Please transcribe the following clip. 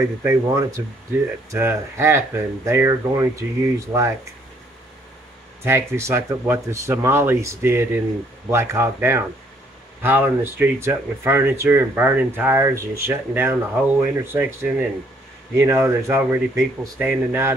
That they want it to happen, they are going to use like tactics like what the Somalis did in Black Hawk Down, piling the streets up with furniture and burning tires and shutting down the whole intersection. And, you know, there's already people standing out.